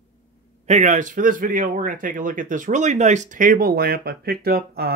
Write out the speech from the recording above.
Hey guys, for this video we're going to take a look at this really nice table lamp I picked up